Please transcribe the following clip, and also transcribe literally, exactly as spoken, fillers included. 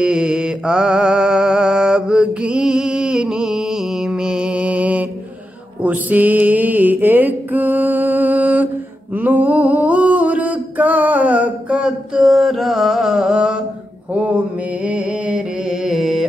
आबगीनी में, उसी एक नूर का कतरा हो मेरे।